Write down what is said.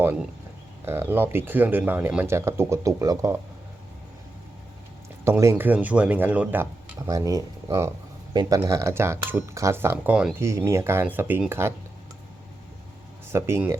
อน รอบติดเครื่องเดินเบาเนี่ยมันจะกระตุกกระตุกแล้วก็ ต้องเร่งเครื่องช่วยไม่งั้นรถดับประมาณนี้ก็เป็นปัญหาจากชุดคลัตช์3ก้อนที่มีอาการสปริงคลัตช์ สปริงเนี่ย